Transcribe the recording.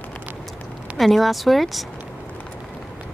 Any last words?